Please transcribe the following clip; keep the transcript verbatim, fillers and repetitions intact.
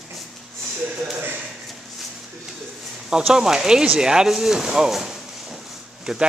I'm talking about A J. How does it? Oh. Get that.